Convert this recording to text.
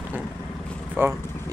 For.